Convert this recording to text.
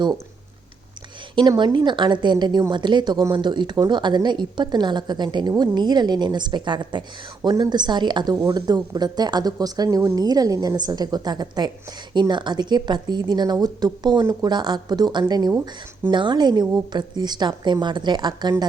ಇನ್ನು ಮಣ್ಣಿನ ಅಣತೆ ಅಂದರೆ ನೀವು ಮೊದಲೇ ತೊಗೊಂಬಂದು ಇಟ್ಕೊಂಡು ಅದನ್ನು 24 ಗಂಟೆ ನೀವು ನೀರಲ್ಲಿ ನೆನೆಸ್ಬೇಕಾಗತ್ತೆ. ಒಂದೊಂದು ಸಾರಿ ಅದು ಒಡೆದು ಹೋಗ್ಬಿಡುತ್ತೆ, ಅದಕ್ಕೋಸ್ಕರ ನೀವು ನೀರಲ್ಲಿ ನೆನೆಸಿದ್ರೆ ಗೊತ್ತಾಗತ್ತೆ. ಇನ್ನು ಅದಕ್ಕೆ ಪ್ರತಿದಿನ ನಾವು ತುಪ್ಪವನ್ನು ಕೂಡ ಹಾಕ್ಬೋದು. ಅಂದರೆ ನೀವು ನಾಳೆ ನೀವು ಪ್ರತಿಷ್ಠಾಪನೆ ಮಾಡಿದ್ರೆ ಅಖಂಡ.